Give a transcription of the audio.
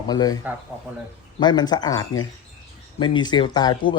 มาเลย ครับออกมาเลย ไม่มันสะอาดไง ไม่มีเซลล์ตายปุ๊บ